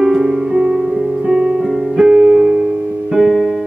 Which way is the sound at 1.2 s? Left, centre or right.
Centre.